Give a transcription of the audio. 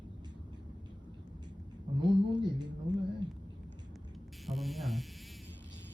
เอานู่นนู่นดิริมนู้นเลย เอาตรงนี้เหรอ?